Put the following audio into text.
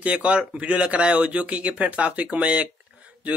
एक और वीडियो लेकर आया हूँ, जो कि फ्रेंड्स आप को मैं एक जो।